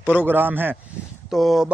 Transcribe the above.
Programme है। तो।